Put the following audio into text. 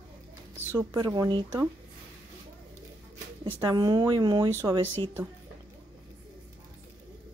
Súper bonito. Está muy, muy suavecito.